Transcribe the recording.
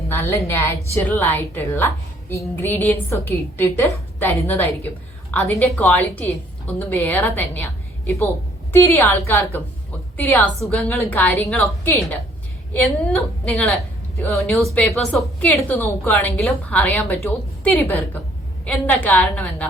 നല്ല നാച്ചുറൽ ആയിട്ടുള്ള ഇൻഗ്രീഡിയൻസ് ഒക്കെ ഇട്ടിട്ട് തരുന്നതായിരിക്കും. അതിന്റെ ക്വാളിറ്റി ഒന്ന് വേറെ തന്നെയാ. ഇപ്പൊ ഒത്തിരി ആൾക്കാർക്കും ഒത്തിരി അസുഖങ്ങളും കാര്യങ്ങളൊക്കെ ഉണ്ട്. എന്നും നിങ്ങൾ ന്യൂസ് പേപ്പേഴ്സ് ഒക്കെ എടുത്ത് നോക്കുകയാണെങ്കിലും അറിയാൻ പറ്റും ഒത്തിരി പേർക്ക്. എന്താ കാരണം? എന്താ?